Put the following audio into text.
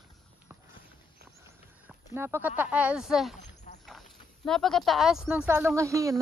Napakataas. Napakataas ng salungahin.